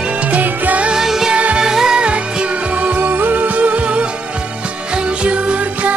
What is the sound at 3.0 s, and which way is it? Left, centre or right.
Music, right.